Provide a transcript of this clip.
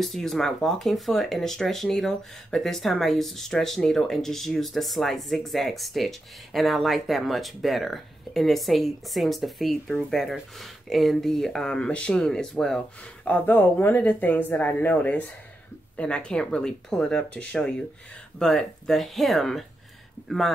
Used to use my walking foot and a stretch needle, but this time I used a stretch needle and just used a slight zigzag stitch, and I like that much better, and it seems to feed through better in the machine as well. Although one of the things that I noticed, and I can't really pull it up to show you, but the hem,